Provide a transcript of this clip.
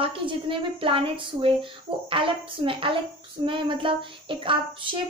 बाकी जितने भी प्लैनेट्स हुए वो एलिप्स में मतलब एक आप शेप।